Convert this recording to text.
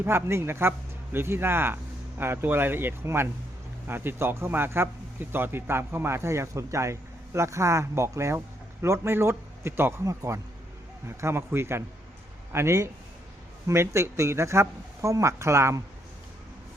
ภาพนิ่งนะครับ หรือที่หน้า ตัวรายละเอียดของมัน ติดต่อเข้ามาครับ ติดต่อติดตามเข้ามาถ้าอยากสนใจ ราคาบอกแล้วลดไม่ลดติดต่อเข้ามาก่อน เข้ามาคุยกัน อันนี้ เหม็นตึๆนะครับ เพราะหมักคลาม